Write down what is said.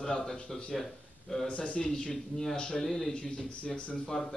Так что все соседи чуть не ошалели, чуть их всех с инфаркта.